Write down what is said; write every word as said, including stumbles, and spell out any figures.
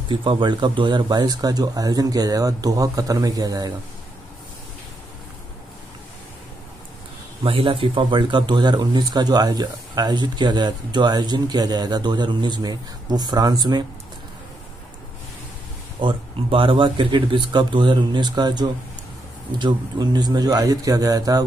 FIFA world cup दो हज़ार बाईस का जो आयोजन किया जाएगा दोहा कतर में किया जाएगा। महिला FIFA world cup दो हज़ार उन्नीस का जो आयोजित किया गया जो आयोजन किया जाएगा दो हज़ार उन्नीस में वो फ्रांस में। और बारहवां क्रिकेट विश्व कप दो हज़ार उन्नीस का जो जो उन्नीस में जो आयोजित किया गया था।